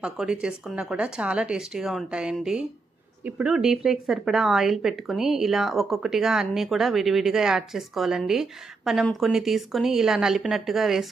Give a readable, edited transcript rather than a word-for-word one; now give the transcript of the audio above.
పకోడీ చేసుకున్నా కూడా చాలా టేస్టీగా ఉంటాయండి. ఇప్పుడు డీప్ ఫ్రైకి సరిపడా ఆయిల్ పెట్టుకుని ఇలా ఒక్కొక్కటిగా అన్నీ కూడా విడివిడిగా యాడ్ చేసుకోవాలండి. మనం కొన్ని తీసుకుని ఇలా నలిపినట్టుగా.